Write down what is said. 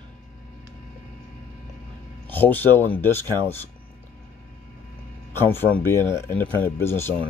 Wholesale and discounts come from being an independent business owner.